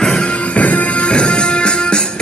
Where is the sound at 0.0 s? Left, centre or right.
Centre.